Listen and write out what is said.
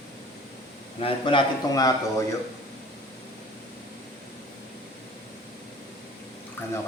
Unahin po natin itong toyo. Ano,